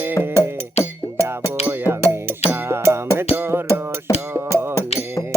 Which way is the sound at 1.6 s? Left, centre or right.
Right.